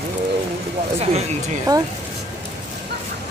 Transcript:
It's a hunting tent. Huh?